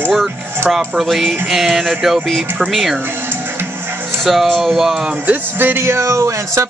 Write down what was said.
Work properly in Adobe Premiere. So this video and